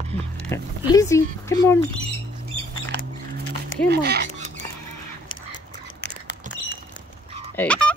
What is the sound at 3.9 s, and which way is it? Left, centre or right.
Speech, right.